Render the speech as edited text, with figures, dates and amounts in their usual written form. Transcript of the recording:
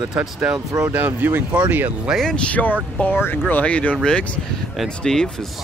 The Touchdown Throwdown viewing party at Landshark Bar and Grill. How you doing, Riggs? And Steve is